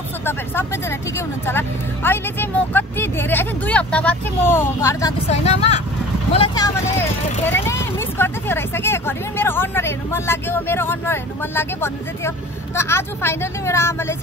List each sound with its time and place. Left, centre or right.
0.2 s speech: centre
5.3 s speech: left